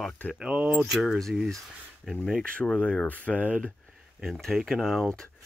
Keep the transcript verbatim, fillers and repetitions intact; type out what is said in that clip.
Talk to all Jerseys and make sure they are fed and taken out.